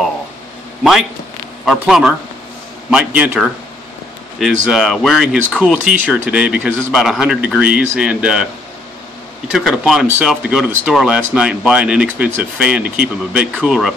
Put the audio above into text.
Mike, our plumber, Mike Guinter, is wearing his cool t-shirt today because it's about 100 degrees, and he took it upon himself to go to the store last night and buy an inexpensive fan to keep him a bit cooler up